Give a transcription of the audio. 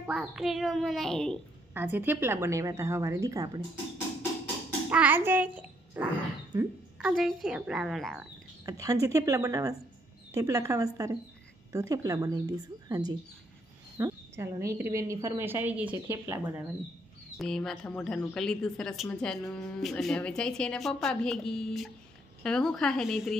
ભાખરીનો બનાવી. આજે થેપલા બનાવ્યા હતા સવારે દીકા આપણે. આજે થેપલા બનાવવા. સાંજે થેપલા બનાવવા, થેપલા ખાવાસ તારે તો થેપલા બનાવી દઈશું હાજી. હા ચાલો, નૈત્રીબેનની ફરમાઈશ આવી ગઈ છે થેપલા બનાવવાની. ને માથા મોઢાનું કરી લીધું સરસ મજાનું, અને હવે જાય છે એના પપ્પા ભેગી. હવે હું ખાહે નૈત્રી?